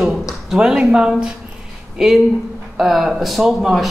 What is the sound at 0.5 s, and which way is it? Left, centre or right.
A man's voice, centre.